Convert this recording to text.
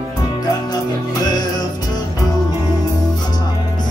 Got nothing left to lose. Thomas.